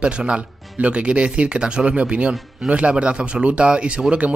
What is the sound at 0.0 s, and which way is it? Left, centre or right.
Speech, right.